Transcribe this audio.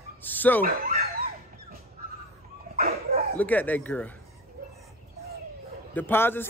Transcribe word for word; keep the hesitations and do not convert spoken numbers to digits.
So, look at that girl. Deposits.